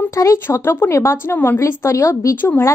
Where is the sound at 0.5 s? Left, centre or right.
Left.